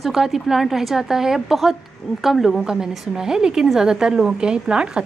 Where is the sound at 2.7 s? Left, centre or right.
Centre.